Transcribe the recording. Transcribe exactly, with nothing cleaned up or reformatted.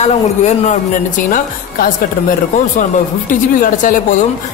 உங்களுக்கு வேணும் அப்படின்னு நினச்சிங்கன்னா காசு கட்டுற மாதிரி இருக்கும். ஸோ நம்ம ஃபிஃப்டி ஜிபி கிடச்சாலே போதும்.